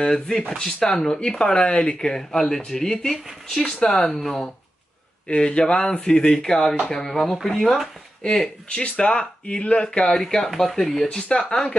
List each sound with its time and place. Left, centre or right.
0.0 s speech: centre
1.5 s speech: left
2.0 s speech: centre
5.3 s speech: left; by 7.9 s centre
8.2 s speech: left
11.1 s speech: left